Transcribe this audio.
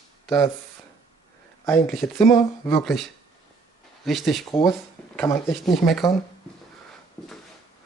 Das eigentliche Zimmer, wirklich richtig groß, kann man echt nicht meckern.